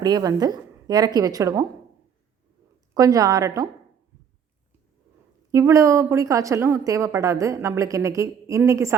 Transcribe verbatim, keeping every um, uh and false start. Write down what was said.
அப்படியே வந்து இறக்கி வச்சுடுவோம். கொஞ்சம் ஆறட்டும். இவ்வளோ புளி காய்ச்சலும் தேவைப்படாது நம்மளுக்கு இன்றைக்கி. இன்றைக்கி.